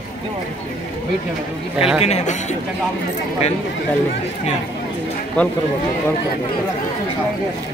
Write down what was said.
କାଲ୍ କେନେ ହେବା? କାଲ୍। କାଲ୍। କଲ୍ କରବ, କଲ୍ କରବ।